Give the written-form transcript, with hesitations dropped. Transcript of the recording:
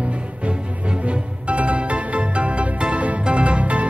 (no speech)